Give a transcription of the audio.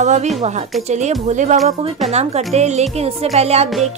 भी वहाँ। तो चलिए भोले बाबा को भी प्रणाम करते हैं, लेकिन उससे पहले आप देखिए।